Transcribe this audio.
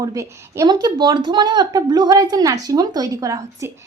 করবে। এমনকি বর্ধমানেও একটা blue Horizon nursing home তৈরি করা হচ্ছে।